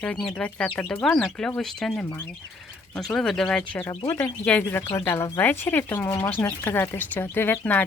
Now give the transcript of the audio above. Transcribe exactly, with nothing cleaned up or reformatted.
Сьогодні двадцята доба, накльову ще немає. Можливо, до вечора буде. Я їх закладала ввечері, тому можна сказати, що дев'ятнадцята.